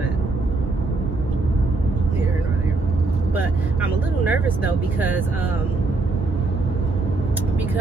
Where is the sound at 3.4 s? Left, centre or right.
Centre.